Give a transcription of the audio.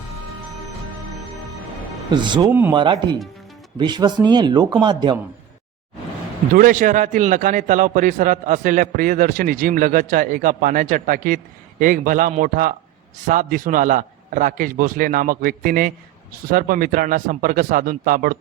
Zoom Marathi, विश्वसनीय लोकमाध्यम. धुळे शहरातील नकाने तलाव परिसरात असलेल्या प्रियदर्शनी जिम लगतच्या एका पाण्याच्या टाकीत एक भला मोठा साप दिसून आला. राकेश भोसले नामक व्यक्तीने सर्पमित्रांना संपर्क साधून ताबडतोब.